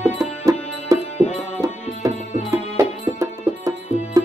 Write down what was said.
(no speech)